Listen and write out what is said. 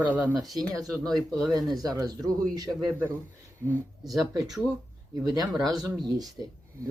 Брала насіння з одної половини, зараз другої ще виберу, запечу і будемо разом їсти.